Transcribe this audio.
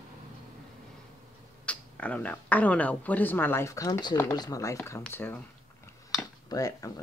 I don't know. I don't know. What does my life come to? What does my life come to? But I'm going